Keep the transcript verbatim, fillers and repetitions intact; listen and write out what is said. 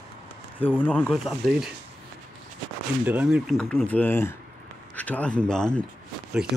So, noch ein kurzes Update. In drei Minuten kommt unsere Straßenbahn Richtung